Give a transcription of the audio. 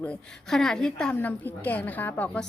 เลย ขณะที่ตำน้ำพริกแกงนะคะปอก็